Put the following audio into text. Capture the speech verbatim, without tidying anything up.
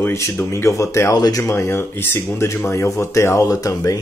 Noite, domingo eu vou ter aula de manhã e segunda de manhã eu vou ter aula também.